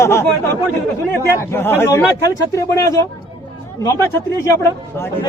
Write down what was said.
હોય તો અર્પણ છે, કશું નહીં. અત્યારે નોમના જ ખાલી ક્ષત્રિય બન્યા છો, નોમના ક્ષત્રિય છે આપણે.